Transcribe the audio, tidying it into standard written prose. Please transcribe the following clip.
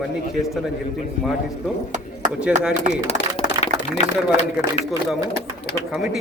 అన్నీ చేస్తానని చెప్పి మాటిస్తూ వచ్చేసరికి మినిస్టర్ వాళ్ళని ఇక్కడ తీసుకొద్దాము. ఒక కమిటీ.